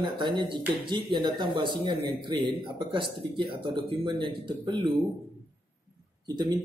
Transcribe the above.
Nak tanya, jika jeep yang datang berasingan dengan crane, apakah sertifikat atau dokumen yang kita perlu kita minta?